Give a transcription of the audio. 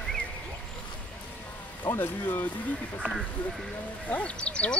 Ah, on a vu Davy qui est passé de Ah ouais.